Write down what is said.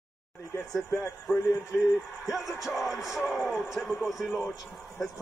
He gets it back brilliantly. Here's a chance. Oh, Thembinkosi Lorch has.